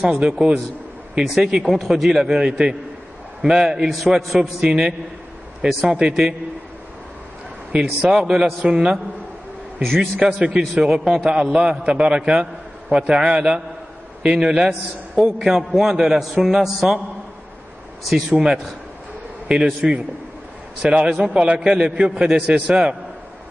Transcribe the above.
De cause. Il sait qu'il contredit la vérité, mais il souhaite s'obstiner et s'entêter. Il sort de la sunna jusqu'à ce qu'il se repente à Allah tabaraka wa ta'ala et ne laisse aucun point de la sunna sans s'y soumettre et le suivre. C'est la raison pour laquelle les pieux prédécesseurs